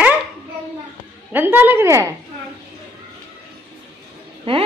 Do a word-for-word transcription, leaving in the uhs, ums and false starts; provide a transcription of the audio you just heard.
गंदा लग रहा है। हैं?